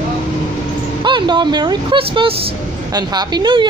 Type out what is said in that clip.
And a Merry Christmas and Happy New Year.